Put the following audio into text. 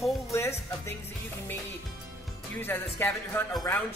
Whole list of things that you can maybe use as a scavenger hunt around.